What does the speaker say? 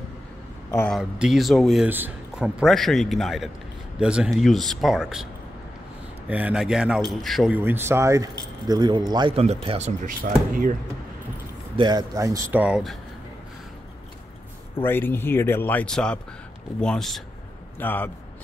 Diesel is compression ignited, doesn't use sparks. And again, I'll show you inside the little light on the passenger side here that I installed right in here that lights up once.